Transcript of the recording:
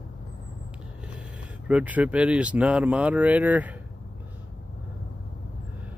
Road Trip Eddie is not a moderator.